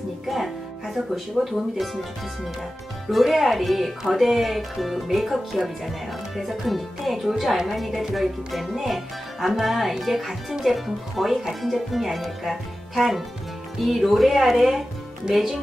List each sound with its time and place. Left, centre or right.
0.3 s speech: centre
3.1 s speech: centre